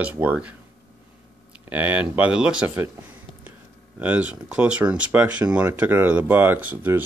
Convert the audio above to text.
Work. And by the looks of it, as closer inspection when I took it out of the box, there's